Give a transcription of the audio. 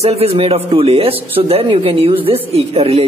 Itself is made of two layers, so then you can use this relation.